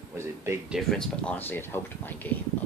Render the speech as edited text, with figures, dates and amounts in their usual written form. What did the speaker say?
was a big difference, but honestly it helped my game a